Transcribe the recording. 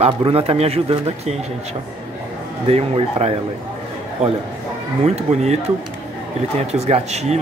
A Bruna tá me ajudando aqui, hein, gente, ó. Dei um oi pra ela aí. Olha, muito bonito. Ele tem aqui os gatilhos.